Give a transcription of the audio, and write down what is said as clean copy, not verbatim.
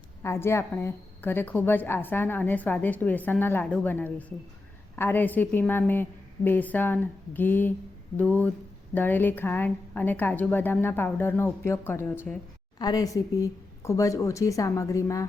આજે આપણે ઘરે ખૂબ જ આસાન અને સ્વાદિષ્ટ બેસનના લાડુ બનાવીશું. આ રેસીપીમાં મેં બેસન, ઘી, દૂધ, દળેલી ખાંડ અને કાજુ બદામના પાવડરનો ઉપયોગ કર્યો છે. આ રેસીપી ખૂબ જ ઓછી સામગ્રીમાં.